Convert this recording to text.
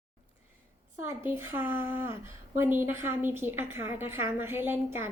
สวัสดีค่ะ วันนี้นะคะมี Pick a Card นะคะมาให้เล่นกัน